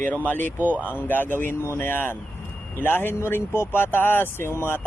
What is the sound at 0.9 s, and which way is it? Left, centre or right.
Speech, left.